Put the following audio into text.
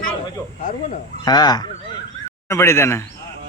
હા, પડી તને.